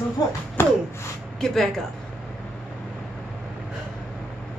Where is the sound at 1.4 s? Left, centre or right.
Centre.